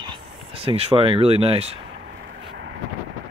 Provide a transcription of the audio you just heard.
This thing's firing really nice.